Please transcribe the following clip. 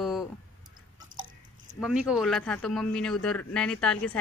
तो मम्मी को बोला था तो मम्मी ने उधर नैनीताल की साइड।